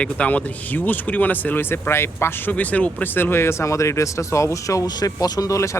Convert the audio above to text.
কিন্তু আমাদের হিউজ পরিমাণে সেল হয়েছে, প্রায় 500 পিসের উপরে সেল হয়ে গেছে আমাদের এই ড্রেসটা। সো অবশ্যই অবশ্যই পছন্দ হলে সাথে।